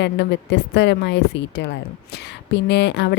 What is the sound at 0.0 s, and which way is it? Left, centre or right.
Music, left.